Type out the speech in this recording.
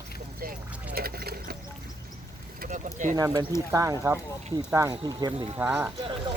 ที่นั่นเป็นที่ตั้งครับ ที่ตั้งที่เคลมสินค้า